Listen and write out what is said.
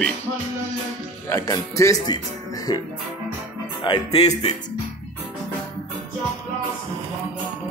I can taste it. I taste it.